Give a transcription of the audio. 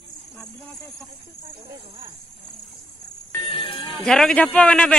ᱡᱷᱟᱨᱚᱠ ᱡᱷᱟᱯᱚ ᱠᱟᱱᱟ ᱵᱮᱱ᱾